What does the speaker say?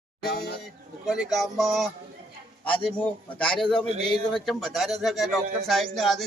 ઉકોલી ગામમાં આજે હું પધાર્યો છું. અમે બે જણા ચમ પધાર્યો છે કે ડૉક્ટર સાહેબને આજે.